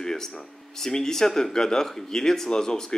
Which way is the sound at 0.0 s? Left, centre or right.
Centre.